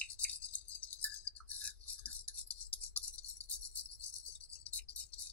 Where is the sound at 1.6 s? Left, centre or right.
Left.